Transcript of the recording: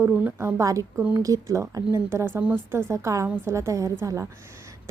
करून बारीक करून घेतलं आणि नंतर असा मस्त असा काळा मसाला तयार झाला.